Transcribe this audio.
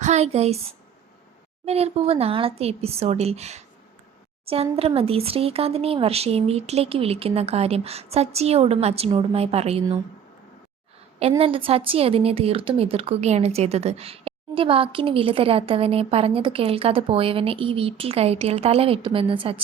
Hi guys, ചെമ്പനീർപ്പൂവ് നാളത്തെ എപ്പിസോഡിൽ ചന്ദ്രമതി ശ്രീകാന്തിനെയും വർഷയും വീട്ടിലേക്ക് വിളിക്കുന്ന കാര്യം സച്ചിയോടും അച്ഛനോടുമായി പറയുന്നു. എന്നാൽ സച്ചി അതിനെ തീർത്തും എതിർക്കുകയാണ് ചെയ്തത്. എന്റെ വാക്കിന് വില തരാത്തവനെ, പറഞ്ഞത് കേൾക്കാതെ പോയവനെ ഈ വീട്ടിൽ കയറ്റിയാൽ തല വെട്ടുമെന്ന് സച്ചി.